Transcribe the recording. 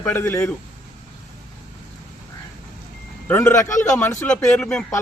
భయపడేది లేదు. రెండు రకాలుగా మనుషుల పేర్లు మేము.